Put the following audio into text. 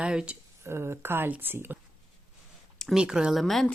Кальцій. Мікроелемент.